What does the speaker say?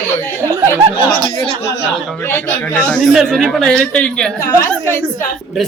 ನಿನ್ನೆ ಸುದೀಪಣ್ಣ ಹೇಳ್ತೆ ಹಿಂಗೆ.